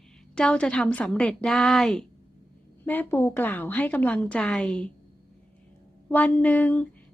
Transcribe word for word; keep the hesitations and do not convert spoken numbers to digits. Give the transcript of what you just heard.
เจ้าจะทำสำเร็จได้ แม่ปูกล่าวให้กำลังใจ วันหนึ่ง